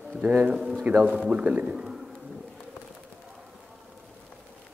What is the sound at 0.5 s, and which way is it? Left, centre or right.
A man's voice, centre.